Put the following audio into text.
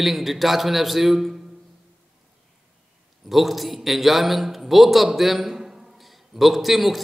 Detachment absolute, bhakti, enjoyment, both of them, bhakti, mukti.